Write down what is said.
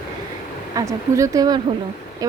আচ্ছা, পুজো তো এবার হলো। এবার।